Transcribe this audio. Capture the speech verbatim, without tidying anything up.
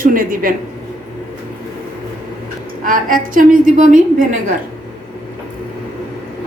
শুনে দিবেন। আর এক চামচ দিব আমি ভিনেগার।